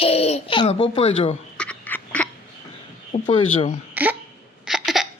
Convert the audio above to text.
현아, 뽀뽀해줘. 뽀뽀해줘.